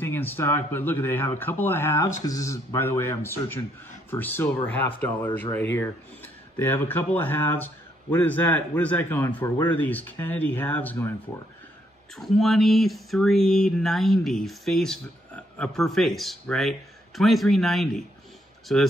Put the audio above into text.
In stock, but look, they have a couple of halves, because this is, by the way, I'm searching for silver half dollars right here. They have a couple of halves. What is that? What is that going for? What are these Kennedy halves going for? $23.90 face per face, right? $23.90. So